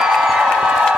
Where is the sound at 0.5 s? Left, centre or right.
Right.